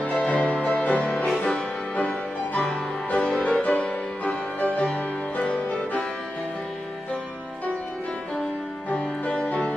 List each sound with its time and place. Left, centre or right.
0.2 s music: left
5.4 s music: centre
8.9 s music: left